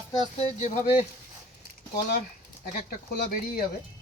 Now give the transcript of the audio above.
আস্তে আস্তে যেভাবে কলার এক একটা খোলা বেরিয়ে যাবে।